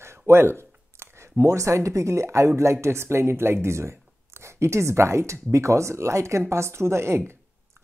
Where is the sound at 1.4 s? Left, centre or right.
Right.